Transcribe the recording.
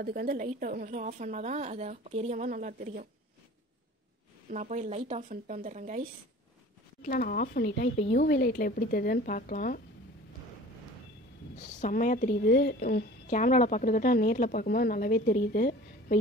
அதுக்கு வந்து லைட்டை முதல்ல ஆஃப் பண்ணால் தான் அதை எரியும் போது நல்லா தெரியும். நான் போய் லைட் ஆஃப் பண்ணிட்டு வந்துடுறேன் கைஸ். லைட்டில் நான் ஆஃப் பண்ணிட்டேன். இப்போ யூவி லைட்டில் எப்படி தெரியுதுன்னு பார்க்கலாம். செம்மையாக தெரியுது. கேமராவில் பார்க்குறத விட நேரில் பார்க்கும்போது நல்லாவே தெரியுது. வெயிட்.